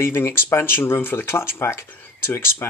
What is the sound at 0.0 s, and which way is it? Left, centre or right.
Speech, left.